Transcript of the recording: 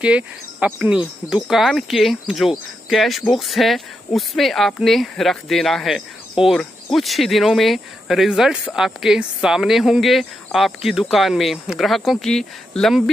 के अपनी दुकान के जो कैश बॉक्स है उसमें आपने रख देना है और कुछ ही दिनों में रिजल्ट्स आपके सामने होंगे। आपकी दुकान में ग्राहकों की लंबी।